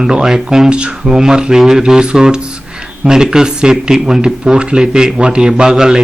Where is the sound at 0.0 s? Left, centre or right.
Centre.